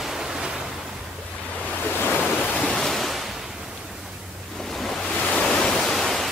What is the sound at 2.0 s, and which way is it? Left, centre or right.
Waves, left.